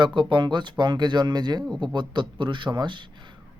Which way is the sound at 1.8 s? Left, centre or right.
Right.